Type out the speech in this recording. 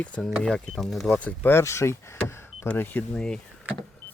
Це ніякий там не 21-й перехідний.